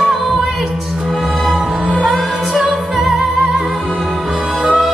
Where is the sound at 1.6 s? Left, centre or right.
Centre.